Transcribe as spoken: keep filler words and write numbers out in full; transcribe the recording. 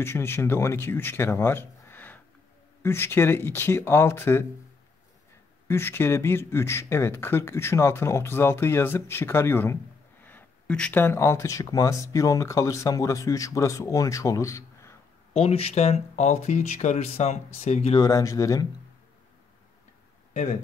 üçün içinde on iki üç kere var. üç kere iki altı. üç kere bir üç. Evet, kırk üçün altına otuz altıyı yazıp çıkarıyorum. üçten altı çıkmaz. Bir onluk alırsam burası üç, burası on üç olur. on üçten altıyı çıkarırsam sevgili öğrencilerim. Evet.